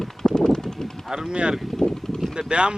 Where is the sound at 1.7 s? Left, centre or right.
Centre.